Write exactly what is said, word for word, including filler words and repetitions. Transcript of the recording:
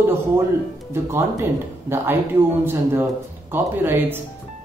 The whole, the content, the iTunes and the copyrights.